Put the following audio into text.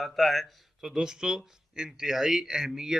आता है। तो दोस्तों, इंतहाई अहमियत।